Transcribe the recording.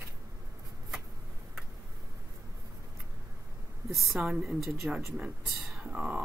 The Sun into Judgment. Oh.